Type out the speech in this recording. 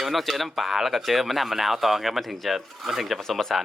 มันต้องเจอน้ำปลาแล้วก็เจอมะนาวต่อครับมันถึงจะผสมผสาน